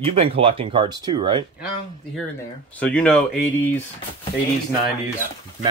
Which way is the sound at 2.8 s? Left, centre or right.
Centre.